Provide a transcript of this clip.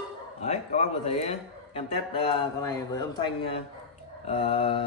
Đấy, các bác vừa thấy em test con này với âm thanh.